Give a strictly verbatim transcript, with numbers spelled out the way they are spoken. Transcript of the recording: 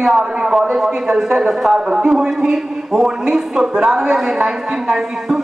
अरबी कॉलेज की जलसे दस्तारबंदी हुई थी। वो उन्नीस सौ तिरानवे में nineteen ninety two.